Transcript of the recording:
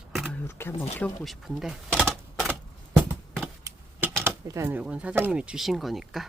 이렇게 한번 키워보고 싶은데 일단 이건 사장님이 주신 거니까.